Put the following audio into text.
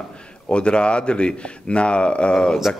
Odradili na, da